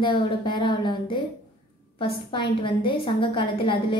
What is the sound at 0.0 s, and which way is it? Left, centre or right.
A woman's voice, centre.